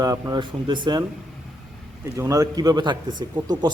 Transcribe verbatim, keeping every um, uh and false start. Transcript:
আপনারা শুনতেছেন এই যে ওনারা কিভাবে থাকতেছে, কত কষ্ট।